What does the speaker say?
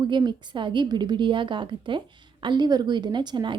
Mix ಆಗಿ ಬಿಡಿ ಬಿಡಿಯಾಗಿ ಆಗುತ್ತೆ. ಅಲ್ಲಿವರೆಗೂ ಇದನ್ನು ಚೆನ್ನಾಗಿ.